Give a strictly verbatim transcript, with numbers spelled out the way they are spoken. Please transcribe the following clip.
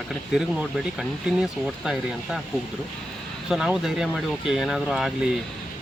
ಆ ಕಡೆ ತಿರುಗಿ ನೋಡಬೇಡಿ, ಕಂಟಿನ್ಯೂಸ್ ಓಡ್ತಾ ಇರಿ ಅಂತ ಕೂಗಿದ್ರು. ಸೊ ನಾವು ಧೈರ್ಯ ಮಾಡಿ, ಓಕೆ, ಏನಾದರೂ ಆಗಲಿ.